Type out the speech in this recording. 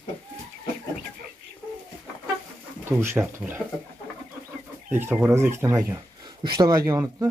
Tug'ishyapti bular. Ikkita xo'roz, ikkita magon. Uchta magon.